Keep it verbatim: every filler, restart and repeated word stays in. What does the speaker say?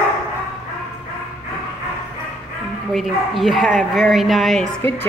Waiting. Yeah, very nice. Good job.